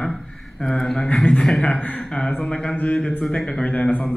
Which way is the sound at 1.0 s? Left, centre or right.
Left.